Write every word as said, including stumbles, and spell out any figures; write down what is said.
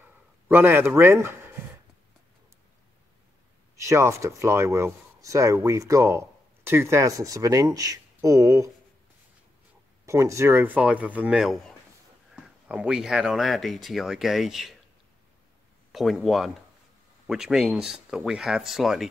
Run out of the rim, shaft at flywheel. So we've got two thousandths of an inch or point zero five of a mil, and we had on our D T I gauge point one, which means that we have slightly